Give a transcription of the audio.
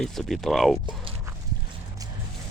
Собі травку.